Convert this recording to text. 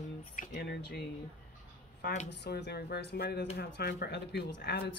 Energy. Five of Swords in reverse. Somebody doesn't have time for other people's attitudes.